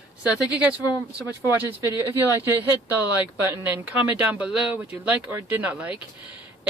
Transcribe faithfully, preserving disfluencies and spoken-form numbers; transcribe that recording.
So thank you guys for, so much for watching this video. If you liked it, hit the like button and comment down below what you like or did not like.